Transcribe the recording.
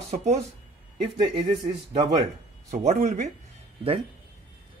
Suppose if the edges is doubled, so what will be? Then